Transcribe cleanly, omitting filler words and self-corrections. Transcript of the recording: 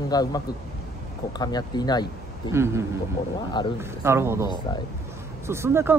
がうまくこう噛み合っていないっていうところはあるんですね。なるほど。実際。そう、駿台。